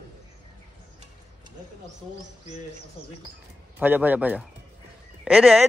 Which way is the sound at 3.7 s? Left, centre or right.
Centre.